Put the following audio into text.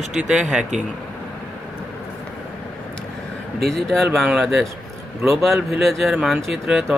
দৃষ্টিতে hacking. Digital Bangladesh global ভিলেজের মানচিত্রে।